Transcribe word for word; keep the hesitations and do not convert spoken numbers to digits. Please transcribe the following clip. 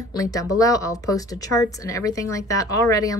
Link down below. I'll post charts and everything like that already.